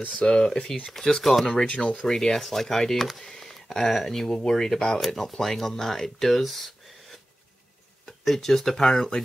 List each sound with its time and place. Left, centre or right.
0.2 s speech: centre
0.9 s speech: centre
1.7 s speech: left
2.0 s speech: centre
5.0 s speech: centre
8.2 s speech: centre